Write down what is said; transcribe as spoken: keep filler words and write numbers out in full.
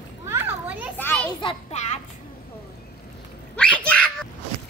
Mom, what is that? Is a bathroom.